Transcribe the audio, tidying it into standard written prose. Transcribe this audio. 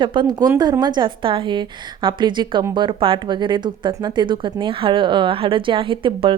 पण गुणधर्म जास्त आहे. आपली जी कंबर पाठ वगैरे दुखतात ना ते दुखत नाही. हाडं जे आहेत ते.